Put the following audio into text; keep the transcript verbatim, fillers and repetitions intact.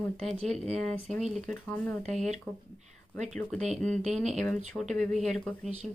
होता है। Jail semi liquid form में होता है। हेयर को वेट लुक दे, देने एवं छोटे बेबी हेयर को फिनिशिंग।